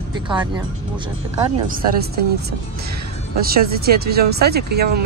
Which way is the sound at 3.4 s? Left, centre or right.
Right.